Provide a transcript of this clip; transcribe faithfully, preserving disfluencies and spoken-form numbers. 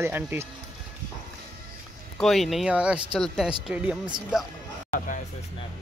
Aunty कोई नहीं, आज चलते हैं स्टेडियम में सीधा।